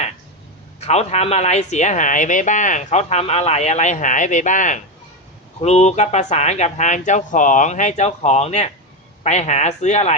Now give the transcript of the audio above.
เขาทำอะไรเสียหายไปบ้าง เขาทำอะไรอะไรหายไปบ้าง ครูก็ประสานกับทางเจ้าของให้เจ้าของเนี่ย ไปหาซื้ออะไร